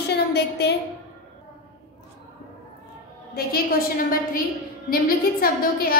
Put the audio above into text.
Question हम देखते हैं। देखिए क्वेश्चन नंबर 3, निम्नलिखित शब्दों के